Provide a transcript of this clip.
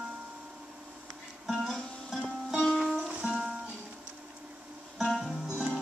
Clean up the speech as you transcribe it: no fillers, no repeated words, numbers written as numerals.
(no speech)